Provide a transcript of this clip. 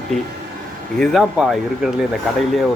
Tea. இதுதான்ப்பா இருக்கிறதுலே இந்த கடையிலே.